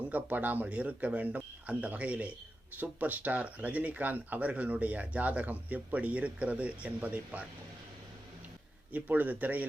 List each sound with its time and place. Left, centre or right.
0.1 s speech: right
8.9 s speech: right